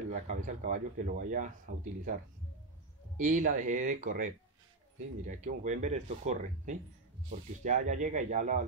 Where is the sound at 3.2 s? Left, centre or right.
Right.